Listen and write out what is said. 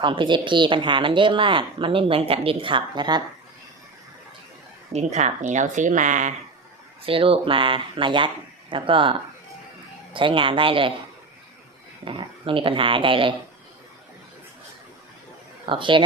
ของ PCP ปัญหามันเยอะมาก มันไม่เหมือนกับดินขับนะครับ ดินขับนี่เราซื้อมา ซื้อลูกมา มายัด แล้วก็ ใช้งานได้เลย นะครับไม่มีปัญหาใดเลย โอเค.